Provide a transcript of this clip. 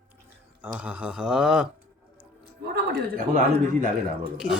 আহা হা হা। মোটামুটি হয়েছে। এখন আলু বেশি লাগে না আমার। কি।